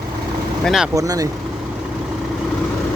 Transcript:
ไม่น่าพ้นนะนี่